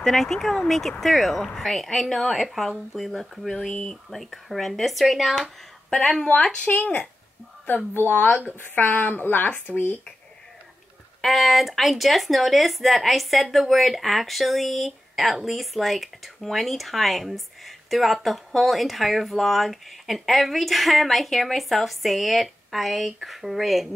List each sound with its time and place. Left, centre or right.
0.0 s speech: centre
6.4 s speech: centre
6.7 s speech: left
11.1 s speech: centre